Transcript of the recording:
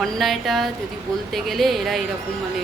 অন্যায়টা যদি বলতে গেলে এরা এরকম মানে।